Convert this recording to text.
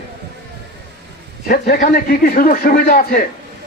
সেখানে কি কি সুযোগ সুবিধা আছে?